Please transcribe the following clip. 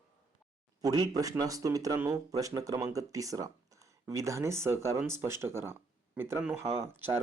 पुढील प्रश्न असतो मित्रांनो, प्रश्न क्रमांक तिसरा, विधाने सकारण स्पष्ट करा. मित्रांनो, हा 4.